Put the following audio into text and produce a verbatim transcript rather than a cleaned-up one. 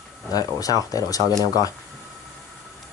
Đây, ổ sau, test ổ sau cho anh em coi.